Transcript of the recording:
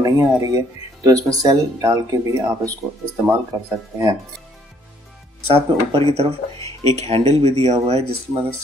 नहीं आ रही है तो इसमें सेल डाल के भी आप इसको इस्तेमाल कर सकते हैं। साथ में ऊपर की तरफ एक हैंडल भी दिया हुआ है जिसकी मदद